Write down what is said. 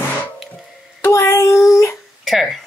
Dwang! Okay.